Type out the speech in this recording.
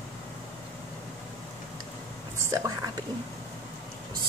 So happy.